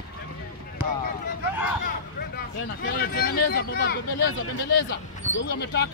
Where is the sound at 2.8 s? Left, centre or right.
Left.